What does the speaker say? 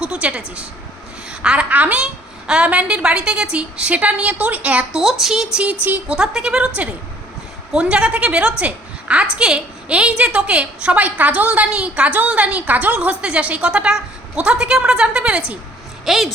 থুতু চেটেছিস। আর আমি ম্যান্ডির বাড়িতে গেছি, সেটা নিয়ে তোর এত ছি ছি ছি কোথার থেকে বেরোচ্ছে রে? কোন জায়গা থেকে বেরোচ্ছে? আজকে এই যে তোকে সবাই কাজলদানি কাজলদানি কাজল ঘষতে যায়, সেই কথাটা কোথা থেকে আমরা জানতে পেরেছি? এই।